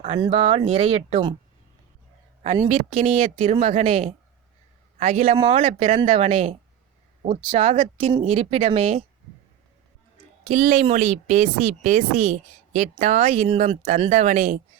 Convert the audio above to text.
அன்பால் நிறையட்டும். அன்பிற்கினிய திருமகனே, அகிலமாள பிறந்தவனே, உற்சாகத்தின் இருப்பிடமே, கிள்ளை மொழி பேசி பேசி எட்டா இன்பம் தந்தவனே.